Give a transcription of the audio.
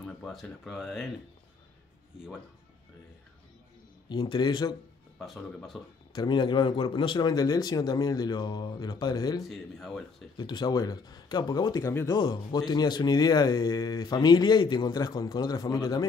No me puedo hacer las pruebas de ADN. Y bueno. Y entre eso pasó lo que pasó. Termina quemando el cuerpo, no solamente el de él, sino también el de los padres de él. Sí, de mis abuelos, sí. De tus abuelos. Claro, porque a vos te cambió todo. Vos tenías una idea de familia y te encontrás con otra familia también.